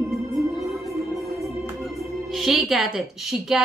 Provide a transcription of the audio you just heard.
She got it. She got.